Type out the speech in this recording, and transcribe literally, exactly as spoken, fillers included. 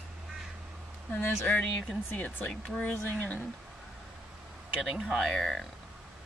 And there's already, you can see it's like bruising and getting higher.